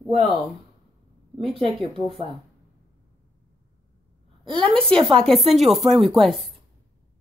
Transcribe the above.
Well, let me check your profile. Let me see if I can send you a friend request.